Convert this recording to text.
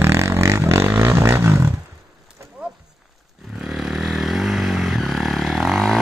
(no speech)